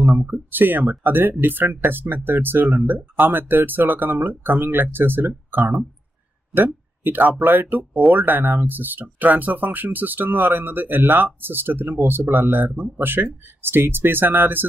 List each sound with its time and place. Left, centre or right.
0.3 s speech: right